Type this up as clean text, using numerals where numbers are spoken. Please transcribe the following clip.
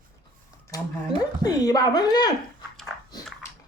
ตามหา 4 บาทไม่เนี่ย